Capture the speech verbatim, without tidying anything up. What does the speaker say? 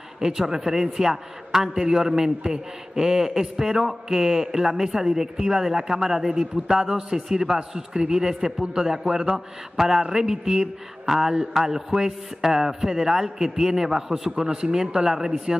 Hecho referencia anteriormente. Eh, espero que la mesa directiva de la Cámara de Diputados se sirva a suscribir este punto de acuerdo para remitir al, al juez eh, federal que tiene bajo su conocimiento la revisión.